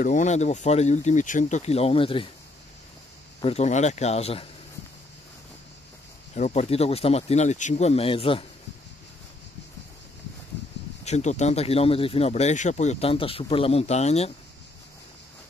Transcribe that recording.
Verona, devo fare gli ultimi 100 km per tornare a casa. Ero partito questa mattina alle 5:30, 180 km fino a Brescia, poi 80 su per la montagna.